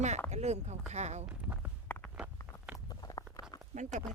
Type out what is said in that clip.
มะก็เริ่มขาวๆ มันก็